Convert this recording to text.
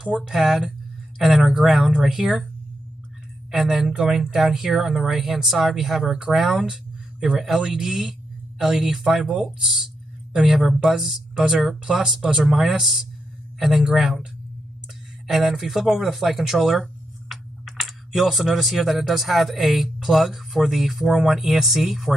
Port pad, and then our ground right here. And then going down here on the right hand side, we have our ground, we have our LED, LED 5 volts, then we have our buzzer plus, buzzer minus, and then ground. And then if we flip over the flight controller, you also notice here that it does have a plug for the 4-in-1 ESC for